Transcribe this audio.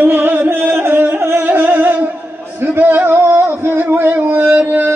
Were. Sibe axir wê were.